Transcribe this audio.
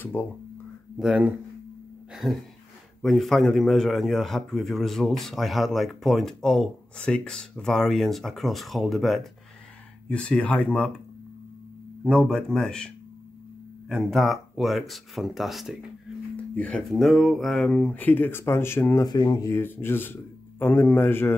Then when you finally measure and you are happy with your results, I had like 0.06 variance across whole the bed. You see Heightmap, no bed mesh, and that works fantastic. You have no heat expansion, nothing. You just only measure.